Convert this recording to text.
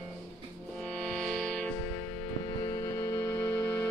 (no speech)